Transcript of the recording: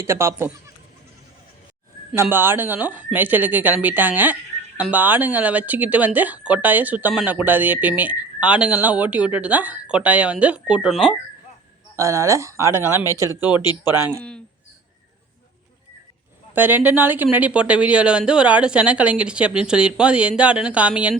இதை பார்ப்போம். நம்ம ஆடுங்களும் மேய்ச்சலுக்கு கிளம்பிட்டாங்க. நம்ம ஆடுங்களை வச்சுக்கிட்டு வந்து கொட்டாயை சுத்தம் பண்ணக்கூடாது. எப்பயுமே ஆடுங்கள்லாம் ஓட்டி விட்டுட்டு தான் கொட்டாயை வந்து கூட்டணும். அதனால் ஆடுங்கள்லாம் மேய்ச்சலுக்கு ஓட்டிகிட்டு போகிறாங்க. இப்போ 2 நாளைக்கு முன்னாடி போட்ட வீடியோவில் வந்து ஒரு ஆடு செனை கலங்கிடுச்சு அப்படின்னு சொல்லியிருப்போம். அது எந்த ஆடுன்னு காமிங்கன்னு.